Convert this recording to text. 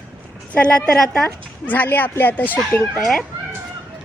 चला तर आता झाले आपले आता शूटिंग तयार.